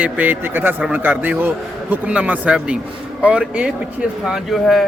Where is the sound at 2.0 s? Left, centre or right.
Right.